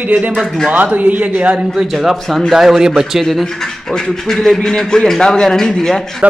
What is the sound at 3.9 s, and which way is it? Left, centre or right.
A man's voice, centre.